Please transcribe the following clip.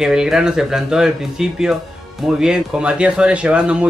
Belgrano se plantó al principio muy bien, con Matías Suárez llevando muy